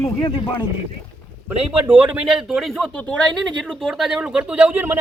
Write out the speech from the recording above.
ક્યાંથી પાણી ગયું? પણ એ પણ 1.5 મહિના તોડીને શું તો તોડાય નહીં ને, જેટલું તોડતા જાય એટલું કરતું જવું જોઈએ ને મને.